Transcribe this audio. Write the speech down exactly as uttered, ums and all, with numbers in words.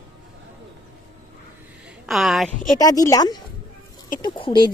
আর এটা দিলাম একটু খুঁড়ে।